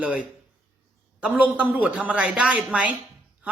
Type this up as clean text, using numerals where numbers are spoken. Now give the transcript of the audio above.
เลย ตำรวจทำอะไรได้ไหม